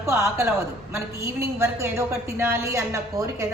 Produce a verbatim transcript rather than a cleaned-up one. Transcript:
ఆకలి అవ్వదు. మనకి ఈవినింగ్ వరకు ఏదో ఒకటి తినాలి అన్న కోరిక.